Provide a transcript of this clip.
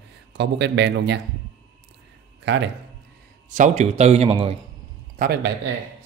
Có bút S Pen luôn nha. Khá đẹp. 6,4 triệu nha mọi người. Tab S7 FE.